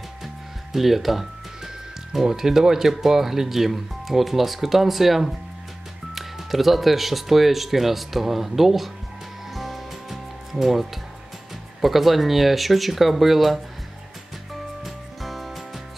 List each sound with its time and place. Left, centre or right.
0.7 s speech: centre
9.5 s music: centre
11.8 s speech: centre
14.8 s music: centre